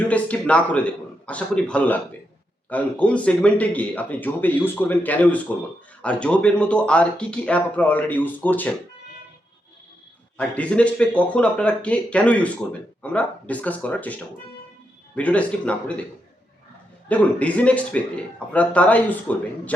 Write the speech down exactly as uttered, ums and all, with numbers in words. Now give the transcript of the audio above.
ভিডিওটা স্কিপ না করে দেখুন, আশা করি ভালো লাগবে। কারণ কোন সেগমেন্টে গিয়ে আপনি জোহো পে ইউজ করবেন, কেন ইউজ করবেন, আর জোহোপের মতো আর কি কি অ্যাপ আপনারা অলরেডি ইউজ করছেন, আর ডিজিনেক্সট পে কখন আপনারা কে কেন ইউজ করবেন, আমরা ডিসকাস করার চেষ্টা করব। ভিডিওটা স্কিপ না করে দেখুন। দেখুন, ডিজিনেক্সট পেতে আপনারা তারা ইউজ করবেন।